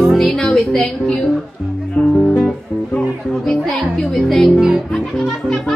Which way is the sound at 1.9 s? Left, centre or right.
Centre.